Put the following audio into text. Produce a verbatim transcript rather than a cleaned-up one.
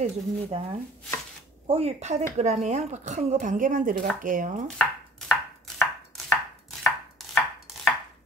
해줍니다. 고기 팔백 그램에 양파 큰 거 반 개만 들어갈게요.